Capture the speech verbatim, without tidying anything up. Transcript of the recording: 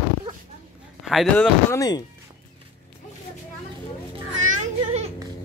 Hydra দাদা নি।